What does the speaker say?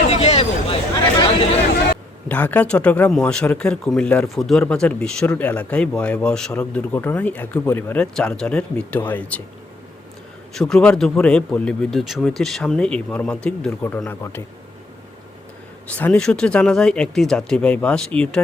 ঢাকা চট্টগ্রাম মহাসড়কের কুমিল্লার পদুয়ার বাজার বিশ্ব রোড এলাকায় ভয়াবহ সড়ক দুর্ঘটনায় একই পরিবারের চারজনের মৃত্যু হয়েছে। শুক্রবার দুপুরে পল্লী বিদ্যুৎ সমিতির সামনে এই মর্মান্তিক দুর্ঘটনা ঘটে। স্থানীয় সূত্রে জানা যায়, একটি যাত্রীবাহী বাস ইউটার্ন।